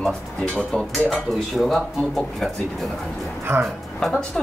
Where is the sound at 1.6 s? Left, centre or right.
Centre.